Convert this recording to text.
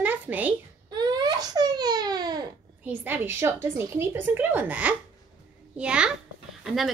On there for me. He's very shocked, isn't he? Can you put some glue on there? Yeah? And then we're